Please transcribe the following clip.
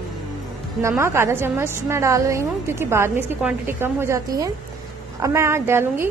नमक आधा चम्मच मैं डाल रही हूँ क्योंकि बाद में इसकी क्वांटिटी कम हो जाती है। अब मैं आज डालूंगी।